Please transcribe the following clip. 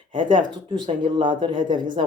Hedef tuttuysan yıllardır hedefinize.